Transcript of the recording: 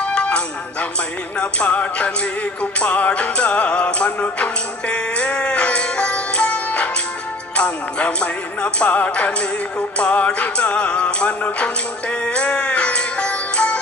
అందమైన పాట నీకు పాడుదామనుకుంటే, అందమైన పాట నీకు పాడుదామనుకుంటే.